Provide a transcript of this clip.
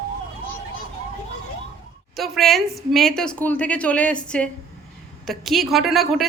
তো ফ্রেন্ডস, মেয়ে তো স্কুল থেকে চলে এসছে। তো কি ঘটনা ঘটে।